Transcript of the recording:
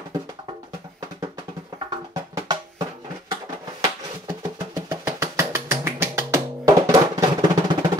(no speech)